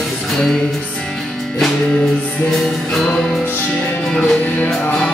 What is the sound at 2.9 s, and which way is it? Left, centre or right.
Music, centre.